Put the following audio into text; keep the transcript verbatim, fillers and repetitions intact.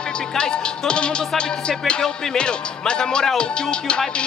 Perspicaz. Todo mundo sabe que você perdeu o primeiro, mas na moral, o que o que o hype.